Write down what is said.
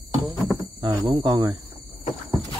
Rồi 4 con rồi.